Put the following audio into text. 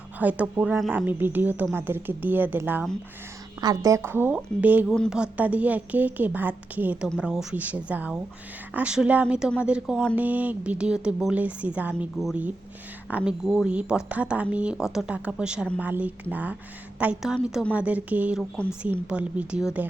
হয়তো পুরান আমি ভিডিও তোমাদেরকে দিয়ে দিলাম। আর দেখো বেগুন ভর্তা দিয়ে কে কে ভাত খেয়ে তোমরা অফিসে যাও। আসলে আমি তোমাদেরকে অনেক ভিডিওতে বলেছি যে আমি গরিব, আমি গরিব, অর্থাৎ আমি অত টাকা পয়সার মালিক না, তাই তো আমি তোমাদেরকে এরকম সিম্পল ভিডিও।